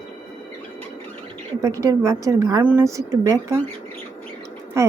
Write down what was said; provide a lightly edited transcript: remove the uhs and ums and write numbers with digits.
এই পাখিটার বাচ্চার ঘাড় মনে হচ্ছে একটু ব্যাকা। হ্যাঁ।